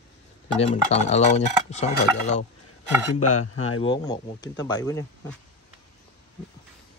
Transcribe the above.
Thì anh em mình cần alo nha, số điện thoại Zalo 0932411987 với nha.